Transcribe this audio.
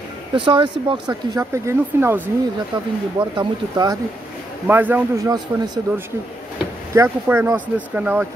Pessoal, esse box aqui já peguei no finalzinho, já tá vindo embora, tá muito tarde. Mas é um dos nossos fornecedores que acompanha nosso nesse canal aqui.